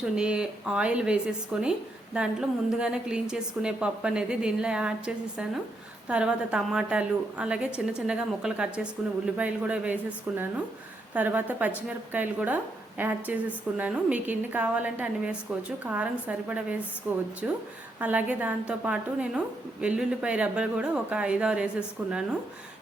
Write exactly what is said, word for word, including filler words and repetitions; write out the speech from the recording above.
Oil వేసేసుకొని దాంట్లో ముందుగానే క్లీన్ చేసుకునే పప్పు అనేది దీనిలో యాడ్ చేసేసాను. తర్వాత టమాటాలు, అలాగే చిన్న చిన్నగా ముక్కలు కట్ చేసుకునే ఉల్లిపాయలు కూడా వేసేసుకున్నాను. తర్వాత పచ్చిమిరపకాయలు కూడా యాడ్ చేసేసుకున్నాను. మీకు ఎన్ని కావాలంటే అన్ని వేసుకోవచ్చు, కారం సరిపడా వేసుకోవచ్చు. అలాగే దాంతోపాటు నేను వెల్లుల్లిపాయ రెబ్బలు కూడా ఒక ఐదు ఆరు వేసేసుకున్నాను.